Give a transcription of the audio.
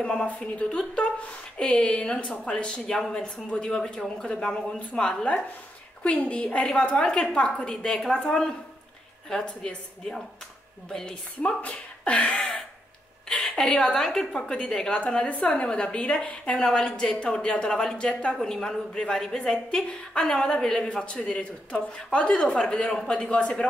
Mamma ha finito tutto e non so quale scegliamo, penso un votivo perché comunque dobbiamo consumarla. Quindi è arrivato anche il pacco di Decathlon, ragazzo di SDA, bellissimo. È arrivato anche il pacco di Decathlon, adesso andiamo ad aprire, è una valigetta, ho ordinato la valigetta con i manubri e vari pesetti, andiamo ad aprire e vi faccio vedere tutto. Oggi devo far vedere un po' di cose, però.